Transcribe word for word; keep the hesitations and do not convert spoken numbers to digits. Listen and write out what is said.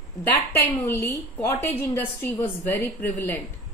That time only cottage industry was very prevalent.